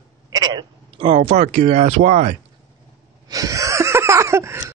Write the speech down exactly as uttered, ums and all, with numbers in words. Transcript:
It is. Oh, fuck you ass, why?